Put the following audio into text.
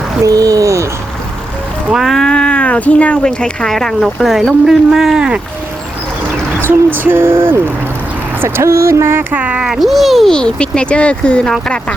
นี่ ว้าว ที่นั่งเป็นคล้ายๆรังนกเลยร่มรื่นมาก ชุ่มชื่น สดชื่นมากค่ะ นี่ signature คือน้องกระต่าย